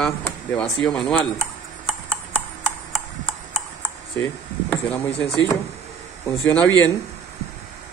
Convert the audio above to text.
De vacío manual. Sí, funciona muy sencillo, funciona bien.